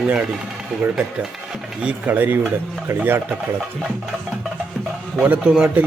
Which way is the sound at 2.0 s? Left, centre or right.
Right.